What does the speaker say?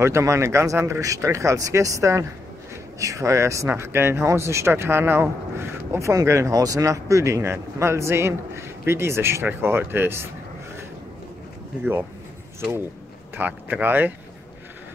Heute mal eine ganz andere Strecke als gestern. Ich fahre erst nach Gelnhausen statt Hanau und von Gelnhausen nach Büdingen. Mal sehen, wie diese Strecke heute ist. Ja, so, Tag 3.